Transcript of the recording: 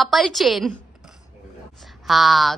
Couple chain. हा.